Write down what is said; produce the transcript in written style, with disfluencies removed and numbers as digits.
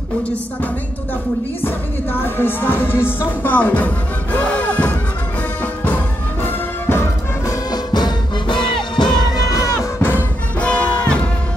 O destacamento da Polícia Militar do Estado de São Paulo.